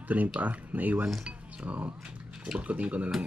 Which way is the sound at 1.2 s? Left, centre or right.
Right.